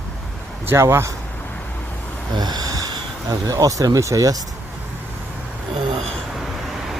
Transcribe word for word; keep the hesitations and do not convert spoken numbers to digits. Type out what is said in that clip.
Działa. Ech, także ostre mycie jest. Ech.